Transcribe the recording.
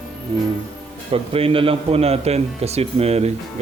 Pag-pray na lang po natin, Ka-Sweet Mary.